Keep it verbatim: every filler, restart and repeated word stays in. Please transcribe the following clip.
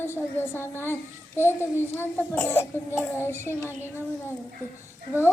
शब्द सांगणार, ते तुम्ही शांतपणे ऐकून घ्यावे अशी माझी नम्र विनंती.